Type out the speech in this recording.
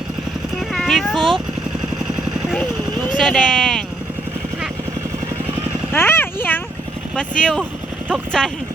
พี่ฟุก ลูกเสื้อแดง อีหยัง ปลาซิว ตกใจ.